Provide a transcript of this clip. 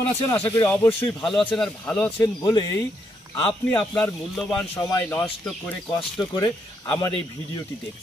আছেন? আশা করি অবশ্যই ভালো আছেন। আর ভালো আছেন বলেই আপনি আপনার মূল্যবান সময় নষ্ট করে কষ্ট করে আমার এই ভিডিওটি দেখছেন।